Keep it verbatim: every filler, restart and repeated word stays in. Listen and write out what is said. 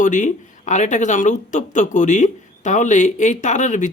করি আর এটাকে যদি আমরা উত্তপ্ত করি, তাহলে এই তারের ভিতরে।